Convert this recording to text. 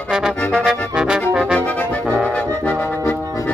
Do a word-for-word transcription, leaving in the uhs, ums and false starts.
(no speech)